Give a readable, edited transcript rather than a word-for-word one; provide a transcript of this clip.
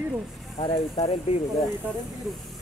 Para evitar el virus. Para evitar el virus.